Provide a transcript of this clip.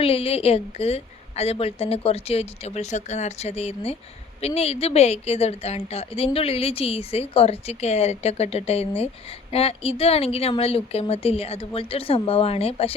ഉള്ളിൽ എഗ്ഗ്, അതേപോലെ തന്നെ കുറച്ച് വെജിറ്റബിൾസൊക്കെ നിറച്ചതായിരുന്നു. പിന്നെ ഇത് ബേക്ക് ചെയ്തെടുത്താണ് കേട്ടോ. ഇതിന്റെ ഉള്ളിൽ ചീസ്, കുറച്ച് ക്യാരറ്റൊക്കെ ഇട്ടിട്ടായിരുന്നു. ഇതാണെങ്കിൽ നമ്മളെ ലുക്കമത്തില്ലേ അതുപോലത്തെ ഒരു സംഭവമാണ്. പക്ഷേ.